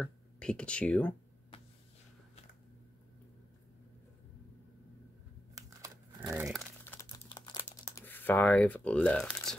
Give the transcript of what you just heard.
Pikachu. All right, 5 left.